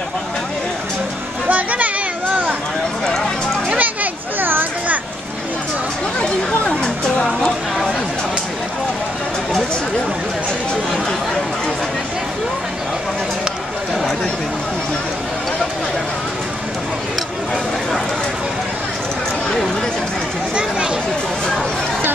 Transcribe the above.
我这边还有个，这边可以吃哦，这个。那已经放了很多了。我们吃，我们吃。我还在这边。因为我们在讲他以前是做这个。